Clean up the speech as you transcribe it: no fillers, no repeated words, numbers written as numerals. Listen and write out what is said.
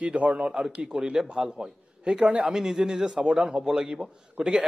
কি ধৰণৰ আৰু কি কৰিলে ভাল হয়। সেইকাৰণে আমি নিজে নিজে সাৱধান হ'ব লাগিব। গতিকে।